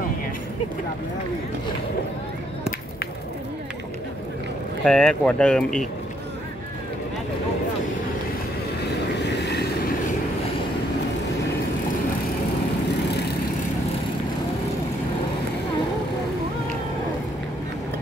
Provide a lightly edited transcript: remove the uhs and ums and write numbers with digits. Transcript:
แพ้กว่าเดิมอีก